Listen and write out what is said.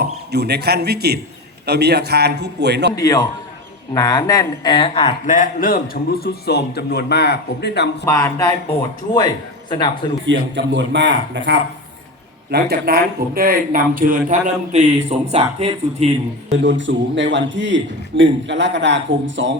อยู่ในขั้นวิกฤต เรามีอาคารผู้ป่วยนอกเดียว หนาแน่นแออัดและเริ่มชำรุดทรุดโทรมจำนวนมาก ผมได้นำบานได้โปรดช่วยสนับสนุนเพียงจำนวนมากนะครับ หลังจากนั้นผมได้นำเชิญท่านรัฐมนตรีสมศักดิ์เทพสุทินโนนสูงในวันที่ 1 กรกฎาคม